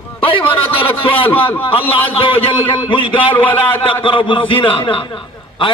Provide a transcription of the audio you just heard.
طيب أنا أسألك سؤال، الله عز وجل مش قال ولا تقربوا الزنا؟